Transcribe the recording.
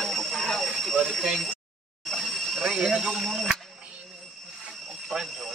បើទៅកេងរីយំ។